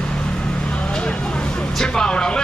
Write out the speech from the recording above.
700有人。